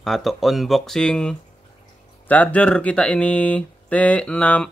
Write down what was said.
atau unboxing charger kita ini T6